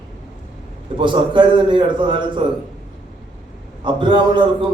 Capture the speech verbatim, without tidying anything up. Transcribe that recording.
ഇപ്പോൾ സർക്കാർ തന്നെ ഈ അടുത്ത കാലത്ത് അബ്രാഹ്മണർക്കും.